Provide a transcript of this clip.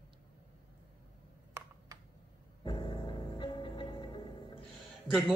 Good.